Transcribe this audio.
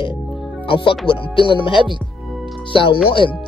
I'm fucking with him. I'm feeling him heavy. So I want him.